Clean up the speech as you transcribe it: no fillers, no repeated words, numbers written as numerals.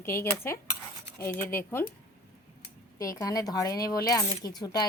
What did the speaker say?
গেছে। এই যে দেখুন, এখানে ধরেনি বলে আমি কিছুটা।